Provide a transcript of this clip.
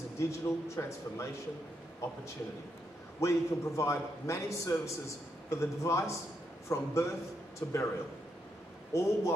A digital transformation opportunity where you can provide managed services for the device from birth to burial, all while